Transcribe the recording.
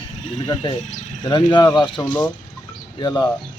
ఎందుకంటే తెలంగాణ రాష్ట్రంలో ఇలా